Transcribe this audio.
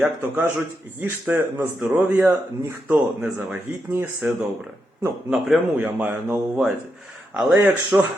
Як то кажуть, їжте на здоров'я, ніхто не завагітніє, все добре. Ну, напряму я маю на увазі. Але якщо